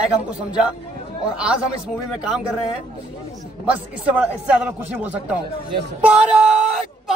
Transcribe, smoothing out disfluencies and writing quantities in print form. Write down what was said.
हमको समझा और आज हम इस मूवी में काम कर रहे हैं। बस इससे ज़्यादा मैं कुछ नहीं बोल सकता हूँ। भारत।